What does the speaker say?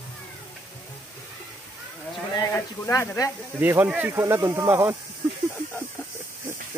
Bikon chikona dontimakon.